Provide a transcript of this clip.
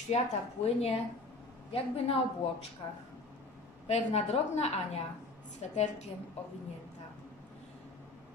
Świata płynie, jakby na obłoczkach, pewna drobna Ania sweterkiem owinięta.